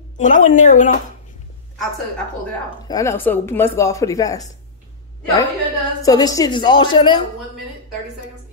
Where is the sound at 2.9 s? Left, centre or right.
Centre.